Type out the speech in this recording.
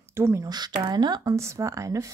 Dominosteine und zwar eine